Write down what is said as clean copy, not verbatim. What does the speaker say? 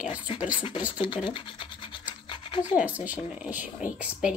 Chiar super, super, super. O să iasă și noi și o experiență.